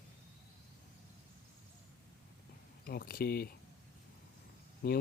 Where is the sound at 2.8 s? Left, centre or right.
Left.